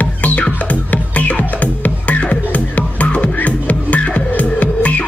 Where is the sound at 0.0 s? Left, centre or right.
Left.